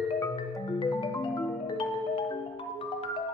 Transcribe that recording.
(no speech)